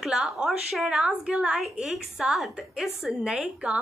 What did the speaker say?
और शहनाज गिल आए एक साथ इस नए काम।